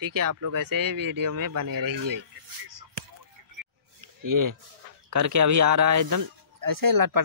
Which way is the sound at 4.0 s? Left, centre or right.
Right.